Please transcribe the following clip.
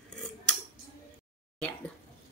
Đẹp được.